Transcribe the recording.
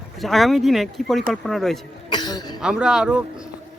আচ্ছা, আগামী দিনে কি পরিকল্পনা রয়েছে? আমরা আরও।